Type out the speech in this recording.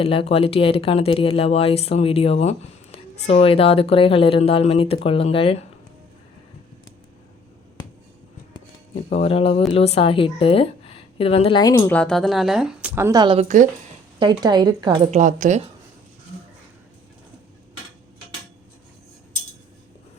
குவாலிட்டியாக இருக்கான்னு தெரியல வாய்ஸும் வீடியோவும். ஸோ ஏதாவது குறைகள் இருந்தால் மன்னித்து கொள்ளுங்கள். இப்போ ஓரளவு லூஸ் ஆகிட்டு இது வந்து லைனிங் கிளாத், அதனால் அந்த அளவுக்கு டைட்டாக இருக்காது கிளாத்து.